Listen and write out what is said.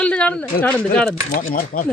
ചാടല്ലേ, ചാടല്ലേ, ചാടല്ലേ. മാറി മാറി മാറി.